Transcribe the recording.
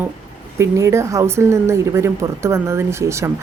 പിന്നീട് ഹൗസിൽ നിന്ന് ഇരുവരും പുറത്തു വന്നതിന് ശേഷം.